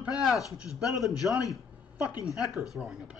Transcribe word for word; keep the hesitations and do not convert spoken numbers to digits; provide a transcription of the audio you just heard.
Pass, which is better than Johnny fucking Hekker throwing a pass.